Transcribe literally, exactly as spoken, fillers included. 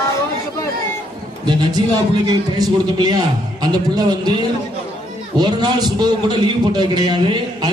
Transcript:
இந்த நஜீலா பிள்ளைக்கு பிரைஸ் கொடுத்தோம் இல்லையா, அந்த புள்ள வந்து ஒரு நாள் சுப கூட லீவ் போட்டது கிடையாது.